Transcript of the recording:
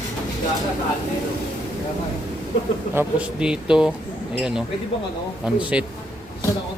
Tapos dito, ayan oh, pansit.